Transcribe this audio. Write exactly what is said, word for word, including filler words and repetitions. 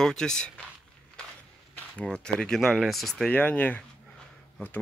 Готовьтесь. Вот, оригинальное состояние.